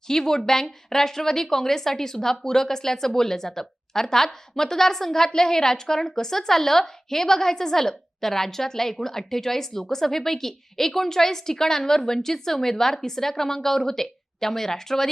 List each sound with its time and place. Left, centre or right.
0.1 s speech: centre